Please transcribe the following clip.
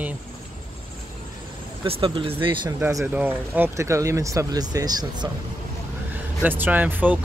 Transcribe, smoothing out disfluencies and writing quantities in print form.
The stabilization does it all. Optical image stabilization. So let's try and focus.